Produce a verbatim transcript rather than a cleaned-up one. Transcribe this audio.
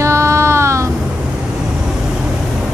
Sayang.